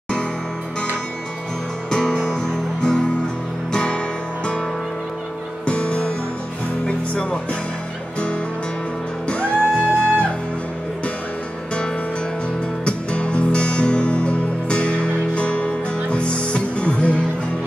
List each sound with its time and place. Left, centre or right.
1.9 s music: centre
5.7 s music: left
9.3 s music: left
12.8 s music: left